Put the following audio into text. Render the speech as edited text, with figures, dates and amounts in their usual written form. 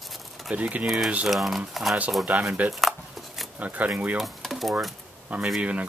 But you can use a nice little diamond bit, a cutting wheel for it, or maybe even a